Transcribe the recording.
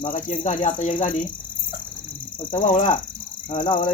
मगाशी एक झाली, आता एक झाली. फक्त वावळा हा लावला.